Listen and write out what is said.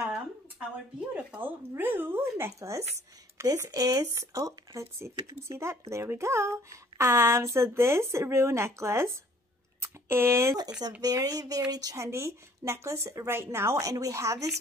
Our beautiful Roux necklace. This is, oh, let's see if you can see that. There we go. So this Roux necklace is a very, very trendy necklace right now, and we have this